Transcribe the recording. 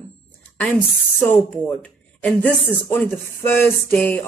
I am so bored. And this is only the first day.